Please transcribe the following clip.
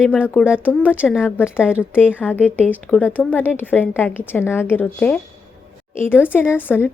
ಪರಿಮಳ ಕೂಡ ತುಂಬ ಚೆನ್ನಾಗಿ ಬರ್ತಾ ಇರುತ್ತೆ, ಹಾಗೆ ಟೇಸ್ಟ್ ಕೂಡ ತುಂಬಾ ಡಿಫ್ರೆಂಟಾಗಿ ಚೆನ್ನಾಗಿರುತ್ತೆ. ಈ ದೋಸೆನ ಸ್ವಲ್ಪ